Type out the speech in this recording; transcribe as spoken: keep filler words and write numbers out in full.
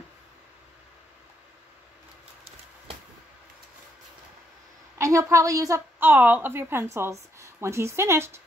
And he'll probably use up all of your pencils. When he's finished,